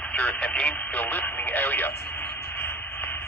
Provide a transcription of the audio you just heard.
And Gainesville listening area.